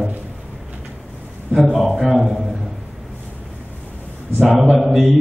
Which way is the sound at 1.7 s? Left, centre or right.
Centre.